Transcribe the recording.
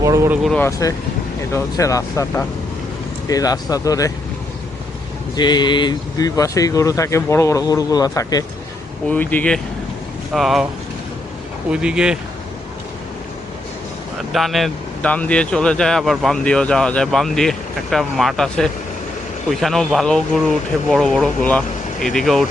বড় বড় গরু আছে। এটা হচ্ছে রাস্তাটা, এই রাস্তা ধরে যে দুই পাশেই গরু থাকে, বড় বড় গরুগুলো থাকে। ওইদিকে ডান দিয়ে চলে যায়, আবার বাম দিয়েও যাওয়া যায়। বাম দিয়ে একটা মাঠ আছে, ওইখানেও ভালো গরু উঠে, বড় বড় গোলা। এদিকেও।